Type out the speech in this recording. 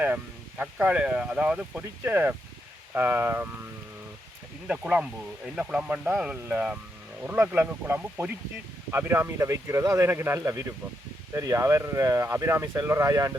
தக்காளி, அதாவது பொரிச்ச இந்த குழம்பு, என்ன குழம்புன்றால் உருளைக்கிழங்கு குழம்பு பொரிச்சு அபிராமியில் வைக்கிறது, அது எனக்கு நல்ல விருப்பம். சரி, அவர் அபிராமி செல்வராயாண்டு.